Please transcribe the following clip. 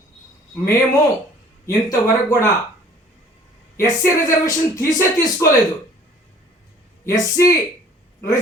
మేము ఇంతవరకు కూడా ఎస్సీ రిజర్వేషన్ తీసుకోలేదు. ఎస్సీ.